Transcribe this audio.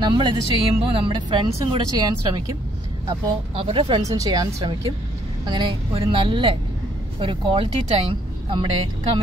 നമ്മളിത് ചെയ്യുമ്പോൾ നമ്മുടെ ഫ്രണ്ട്സും കൂടെ ചെയ്യാൻ ശ്രമിക്കും, അപ്പോൾ അവരുടെ ഫ്രണ്ട്സും ചെയ്യാൻ ശ്രമിക്കും. അങ്ങനെ ഒരു നല്ല ഒരു ക്വാളിറ്റി ടൈം നമ്മുടെ.